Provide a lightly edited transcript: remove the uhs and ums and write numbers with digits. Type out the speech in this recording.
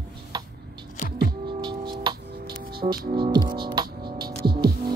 (no speech)